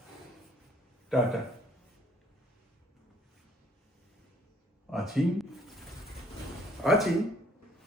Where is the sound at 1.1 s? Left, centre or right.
Centre.